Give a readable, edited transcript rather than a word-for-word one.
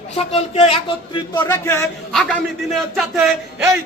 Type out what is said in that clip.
সকলকে একত্রিত রেখে আগামী দিনে যাতে এই।